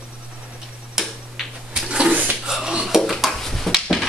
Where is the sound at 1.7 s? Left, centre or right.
Centre.